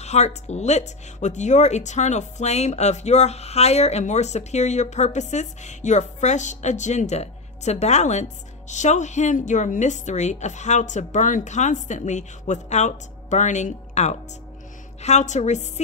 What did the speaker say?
Heart lit with your eternal flame of your higher and more superior purposes, your fresh agenda. To balance, show him your mystery of how to burn constantly without burning out. How to receive.